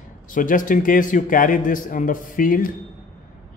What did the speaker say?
So just in case you carry this on the field,